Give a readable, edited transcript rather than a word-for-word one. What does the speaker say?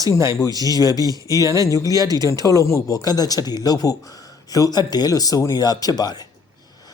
ဆီးနိုင်ဖို့ရည်ရွယ်ပြီးအီရန်ရဲ့နျူကလီးယား တီထွင်ထုတ်လုပ်မှုပေါ်ကန့်သတ်ချက်တွေလုပ်ဖို့လိုအပ်တယ်လို့ဆိုနေတာဖြစ်ပါတယ်။